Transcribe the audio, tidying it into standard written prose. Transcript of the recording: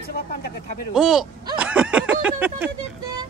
そばパンだけ食べる。お。食べてって。